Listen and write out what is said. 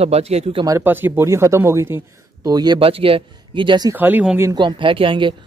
बच गया क्योंकि हमारे पास ये बोरियाँ ख़त्म हो गई थी तो ये बच गया है। ये जैसी खाली होंगी इनको हम फेंक के आएंगे।